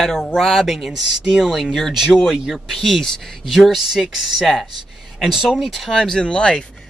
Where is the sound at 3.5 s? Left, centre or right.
Centre.